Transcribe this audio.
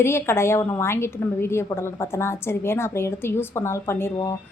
பெரிய கடாயாக ஒன்று வாங்கிட்டு நம்ம வீடியோ போடலாம்னு பார்த்தோன்னா, சரி வேணாம், அப்புறம் எடுத்து யூஸ் பண்ணாலும் பண்ணிடுவோம்.